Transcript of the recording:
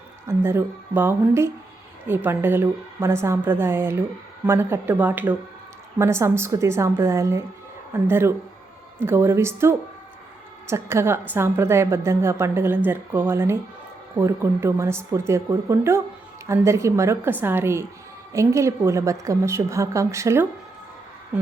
అందరూ బాగుండి ఈ పండుగలు, మన సాంప్రదాయాలు, మన కట్టుబాట్లు, మన సంస్కృతి సాంప్రదాయాల్ని అందరూ గౌరవిస్తూ చక్కగా సాంప్రదాయబద్ధంగా పండుగలను జరుపుకోవాలని కోరుకుంటూ, మనస్ఫూర్తిగా కోరుకుంటూ అందరికీ మరొక్కసారి ఎంగిలి పూల బతుకమ్మ శుభాకాంక్షలు.